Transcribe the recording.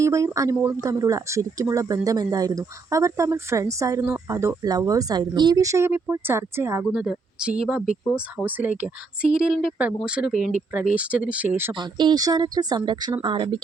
ജീവയും അനുമോളും തമ്മിലുള്ള ശരിക്കുമുള്ള ബന്ധം എന്തായിരുന്നു? അവർ തമ്മിൽ ഫ്രണ്ട്സ് ആയിരുന്നോ അതോ ലവേഴ്സ് ആയിരുന്നോ? ഈ വിഷയം ഇപ്പോൾ ചർച്ചയാകുന്നത് ജീവ ബിഗ് ബോസ് ഹൗസിലേക്ക് സീരിയലിന്റെ പ്രമോഷന് വേണ്ടി പ്രവേശിച്ചതിനു ശേഷമാണ്. ഏഷ്യാനെറ്റിൽ സംരക്ഷണം ആരംഭിക്കാൻ.